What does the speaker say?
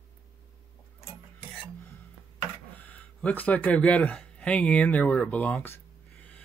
Looks like I've got it hanging in there where it belongs.